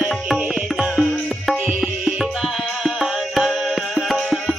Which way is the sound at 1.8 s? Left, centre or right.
Centre.